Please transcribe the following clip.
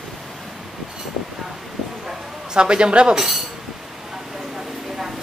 Sampai jam berapa, Bu?